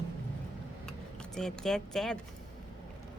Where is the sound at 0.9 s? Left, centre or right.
Centre.